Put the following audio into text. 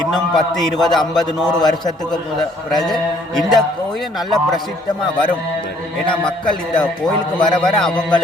இன்னும் 10, 20, 50, 100 வருஷத்துக்கு பிறகு இந்த கோயில் நல்ல பிரசித்தமாக வரும். ஏன்னா மக்கள் இந்த கோயிலுக்கு வர வர.